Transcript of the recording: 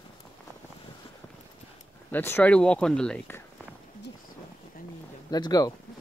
Let's try to walk on the lake. Let's go.